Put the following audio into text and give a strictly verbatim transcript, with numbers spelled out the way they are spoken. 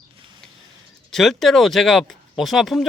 절대로 제가 복숭아 품종